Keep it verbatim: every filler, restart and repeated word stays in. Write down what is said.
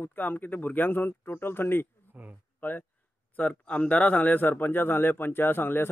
उदका आमकां ते भुरग्यांक सून टोटल थंडी. कळ्ळें? सर आमदारा सांगलें, सरपंचा सांगलें, पंचायत सांगलें.